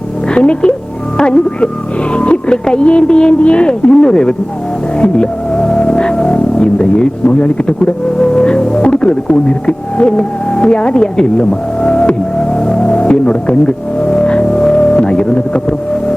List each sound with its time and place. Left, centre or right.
0.3 s speech: left
5.1 s music: left
6.3 s speech: left
8.2 s music: left
8.8 s speech: left